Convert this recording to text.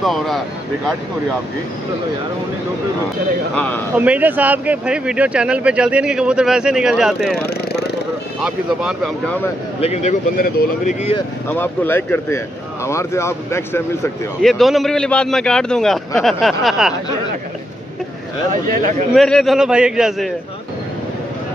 हो रहा है, रिकॉर्डिंग हो रही है आपकी। चलो यार, होने दो, फिर चलेगा। हाँ। और मेजर साहब के भाई वीडियो चैनल पे चलती है, इनके कबूतर वैसे निकल जाते हैं। आपकी ज़बान पे हम क्या है, लेकिन देखो बंदे ने दो नंबरी की है, हम आपको लाइक करते हैं, हमारे से आप नेक्स्ट टाइम मिल सकते हो। ये दो नंबरी वाली बात मैं काट दूंगा। मेरे लिए दोनों भाई एक जैसे हैं।